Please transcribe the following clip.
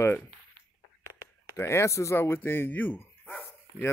But the answers are within you. You